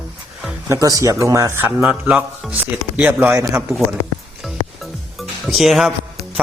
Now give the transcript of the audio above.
แล้วก็เสียบลงมาขันน็อตล็อกเสร็จเรียบร้อยนะครับทุกคน โอเคครับ